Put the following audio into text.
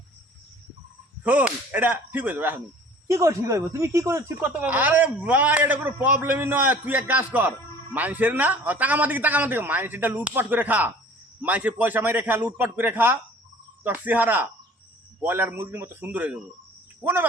শোন, এটা ঠিক হয়ে যাবে এখনই। কি করে ঠিক হইব? তুমি কি করে ঠিক করতে পারবে? আরে ভাই, এটা কোনো প্রবলেমই নয়। তুই এক কাজ কর, মানুষের না টাকা মাদিকে টাকা মাদিকে মানুষেরটা লুটপাট করে খা, মানুষের পয়সা মাইরে খা, লুটপাট করে খা, তোর চেহারা ব্রয়লার মুরগির মতো সুন্দর হয়ে যাবো। কোনো।